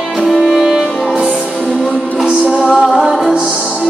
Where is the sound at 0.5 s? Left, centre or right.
Centre.